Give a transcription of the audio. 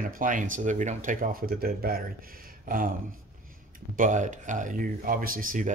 In a plane so that we don't take off with a dead battery. But you obviously see that.